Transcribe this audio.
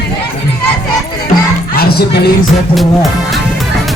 அரசு பள்ளியில் சேர்த்துருங்க.